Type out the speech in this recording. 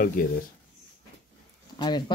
¿Cuál quieres? A ver,